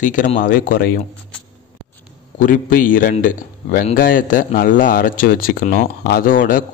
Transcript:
சீக்கிரமாகவே குறையும். குறிப்பு 2, வெங்காயத்தை நல்லா அரைச்சி வச்சுக்கணும். அதோட